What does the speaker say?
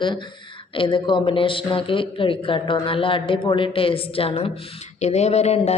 ഇത് കോമ്പിനേഷനാക്കി കഴിക്കാം കേട്ടോ. നല്ല അടിപൊളി ടേസ്റ്റാണ്. ഇതേവരെ.